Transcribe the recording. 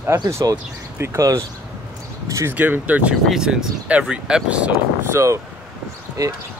Episodes because she's giving 13 Reasons every episode. So it.